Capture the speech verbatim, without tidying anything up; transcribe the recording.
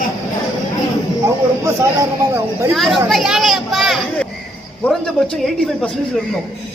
அவங்க ரொம்ப சாதாரணமாக அவங்க நான் ரொம்ப ஏழையப்பா. குறைஞ்சபட்சம் எயிட்டி ஃபைவ் பர்சன்டேஜ்ல இருந்தோம்.